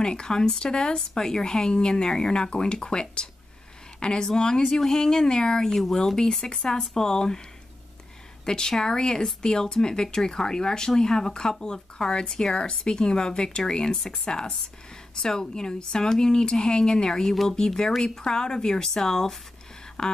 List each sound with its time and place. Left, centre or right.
0.0 s speech: centre
5.8 s speech: centre
8.5 s speech: centre
12.5 s speech: left